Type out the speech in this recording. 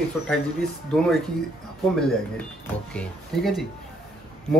128 GB दोनों एक ही आपको मिल जाएंगे। ओके। ठीक है जी।